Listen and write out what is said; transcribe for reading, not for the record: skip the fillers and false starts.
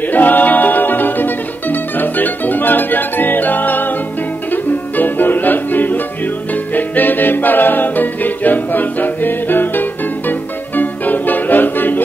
Las espumas viajeras, como las ilusiones que te depararon dicha pasajera, como las ilusiones.